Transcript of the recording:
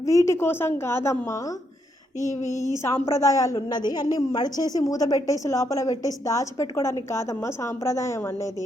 వీటి కోసం కాదమ్మా ఇవి ఈ సాంప్రదాయాలు ఉన్నది. అన్నీ మడిచేసి మూత పెట్టేసి లోపల పెట్టేసి దాచిపెట్టుకోవడానికి కాదమ్మా సాంప్రదాయం అనేది.